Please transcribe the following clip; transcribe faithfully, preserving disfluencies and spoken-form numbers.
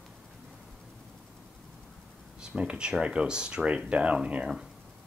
Just making sure I go straight down here.